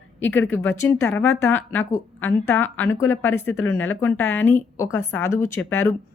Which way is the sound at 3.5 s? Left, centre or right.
Left.